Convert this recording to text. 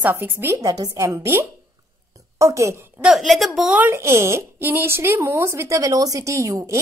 Suffix B, that is MB. Okay, let the ball A initially moves with the velocity UA.